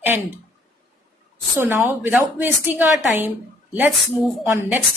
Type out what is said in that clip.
End. So now, without wasting our time, let's move on next.